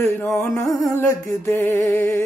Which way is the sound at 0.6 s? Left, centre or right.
Centre.